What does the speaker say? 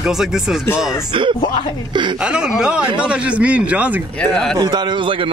Goes like this to his balls. Why? I don't know. I thought that was just me and John's. Yeah. You thought it was like a